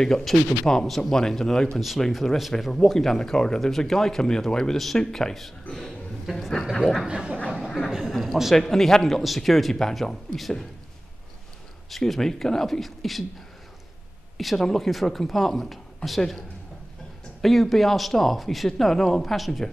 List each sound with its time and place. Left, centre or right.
0.0 s speech: centre
1.8 s speech: centre
7.1 s speech: centre
7.4 s speech: centre
11.9 s speech: centre
14.3 s speech: centre